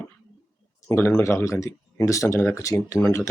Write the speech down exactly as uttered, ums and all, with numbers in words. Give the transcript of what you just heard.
உங்கள் நண்பர் ராகுல் காந்தி, இந்துஸ்தான் ஜனதா கட்சியின் தென்மண்டல.